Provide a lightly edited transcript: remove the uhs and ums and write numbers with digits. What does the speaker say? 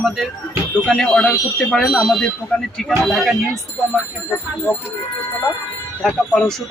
আমাদের দোকানে অর্ডার করতে পারেন। আমাদের দোকানের ঠিকানা Dhaka new super market, Dhaka 1200।